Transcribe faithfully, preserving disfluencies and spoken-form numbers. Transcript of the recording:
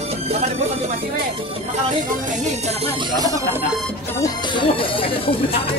Bapak Debur konfirmasi we. Makaroni kalau anjing cenah mah.